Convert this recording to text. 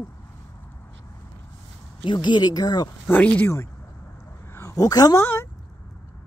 You get it, girl. What are you doing? Well, come on.